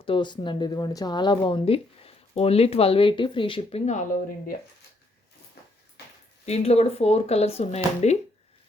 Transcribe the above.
వస్తుందండి. ఇదిగోండి, చాలా బాగుంది. Only 1280, free shipping all over India. దీంట్లో కూడా ఫోర్ కలర్స్ ఉన్నాయండి.